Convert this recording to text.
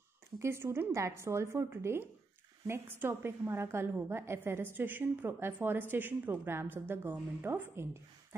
Okay student, that's all for today. Next topic हमारा कल होगा afforestation programs of the government of India.